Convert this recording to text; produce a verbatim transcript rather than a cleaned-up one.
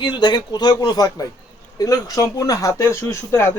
কিন্তু দেখেন কোথাও কোনো ফাঁক নাই, এগুলো সম্পূর্ণ হাতের সুই সুতার হাতে।